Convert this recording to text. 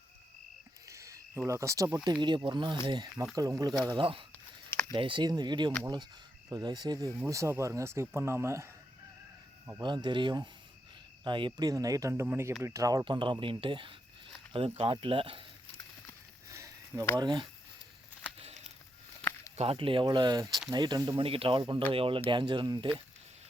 இவ்வளோ கஷ்டப்பட்டு வீடியோ போடுறேன்னா அது மக்கள் உங்களுக்காக தான். தயவுசெய்து இந்த வீடியோ இப்போ தயவுசெய்து முழுசாக பாருங்கள், ஸ்கிப் பண்ணாமல். அப்போ தான் தெரியும் நான் எப்படி இந்த நைட் 2 மணிக்கு எப்படி ட்ராவல் பண்ணுறேன் அப்படின்ட்டு. அதுவும் காட்டில். இங்கே பாருங்கள், காட்டில் எவ்வளோ நைட் 2 மணிக்கு ட்ராவல் பண்ணுறது எவ்வளோ டேஞ்சருன்ட்டு.